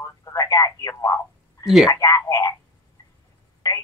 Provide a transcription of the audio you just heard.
Because I got earmuffs. Yeah. I got hats. They